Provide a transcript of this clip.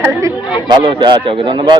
ভালো হয়েছে। আচ্ছা, ওকে, ধন্যবাদ।